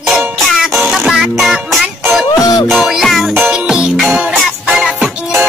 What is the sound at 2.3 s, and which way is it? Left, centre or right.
Music, left.